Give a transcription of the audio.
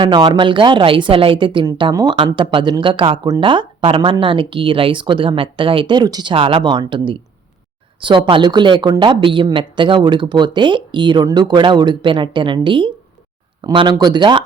నార్మల్గా రైస్ ఎలా అయితే తింటామో అంత పదునుగా కాకుండా పరమాన్నానికి రైస్ కొద్దిగా మెత్తగా అయితే రుచి చాలా బాగుంటుంది. సో పలుకు లేకుండా బియ్యం మెత్తగా ఉడికిపోతే ఈ రెండు కూడా ఉడికిపోయినట్టేనండి. మనం కొద్దిగా